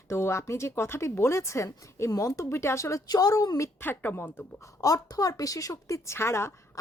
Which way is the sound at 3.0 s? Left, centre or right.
Left.